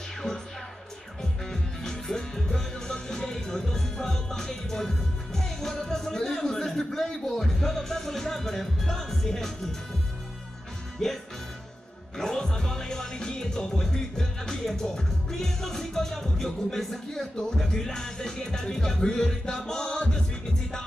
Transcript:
Keinoin tosi ottaa ei voi. Ei kun kato, tässä oli Ja ikuisesti tämmönen. Playboy. Kato, tässä oli tämmönen tanssihetki. Yes. No osa valeilainen kieto voi tyttöä vieto. Mieto sikoja, mut joku meissä kiehtoo. Ja kyllähän se tietää, mikä pyörittää maat, jos viitit sitä.